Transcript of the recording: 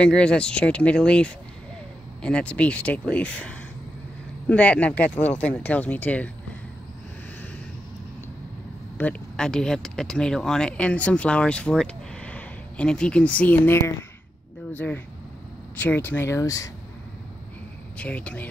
Fingers, that's cherry tomato leaf, and that's beefsteak leaf. That, and I've got the little thing that tells me too. But I do have a tomato on it and some flowers for it. And if you can see in there, those are cherry tomatoes. Cherry tomatoes.